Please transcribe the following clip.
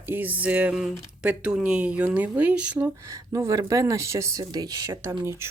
Із петунією не вийшло, ну, вербена ще сидить, ще там нічого.